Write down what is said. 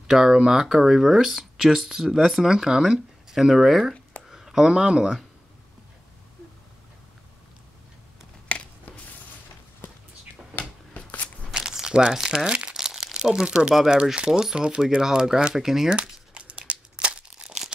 Darumaka reverse, just that's an uncommon. And the rare, Alomomola. Last pack. Open for above average pull, so hopefully get a holographic in here.